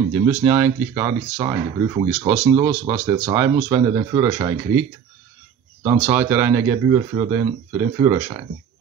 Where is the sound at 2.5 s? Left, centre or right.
Centre.